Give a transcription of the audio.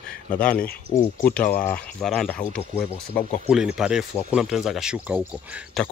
Nadhani huu ukuta wa varanda hautokuwepo kwa sababu kwa kule ni parefu, hakuna mtu anaweza akashuka huko.